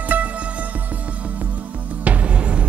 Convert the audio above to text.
(no speech)